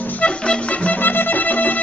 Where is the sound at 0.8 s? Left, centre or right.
Left.